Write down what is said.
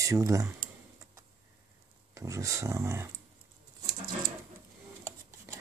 Сюда то же самое.